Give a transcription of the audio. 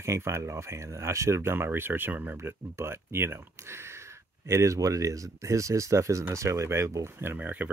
Can't find it offhand. I should have done my research and remembered it, but, you know, it is what it is. His stuff isn't necessarily available in America.